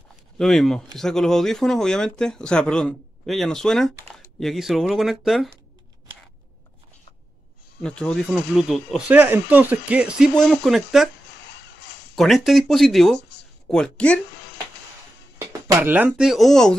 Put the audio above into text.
Lo mismo, si saco los audífonos, obviamente, o sea, perdón, ya no suena. Y aquí se lo vuelvo a conectar. Nuestros audífonos Bluetooth. O sea, entonces que sí podemos conectar con este dispositivo cualquier parlante o audífono.